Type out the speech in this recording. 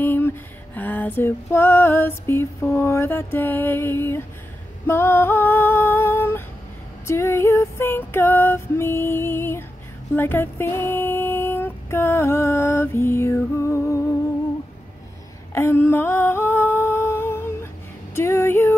As it was before that day. Mom, do you think of me like I think of you? And Mom, do you